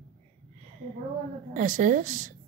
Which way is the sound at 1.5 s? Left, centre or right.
Right.